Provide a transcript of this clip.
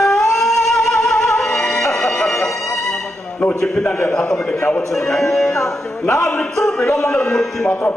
నువ్వు చెప్పిందంటే యథార్థమంటే కావచ్చు, కానీ నా మిత్రుడు బిల్వమంగళమూర్తి మాత్రం.